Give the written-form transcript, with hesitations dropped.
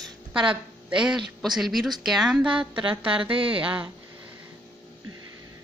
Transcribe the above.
Para pues el virus que anda, tratar de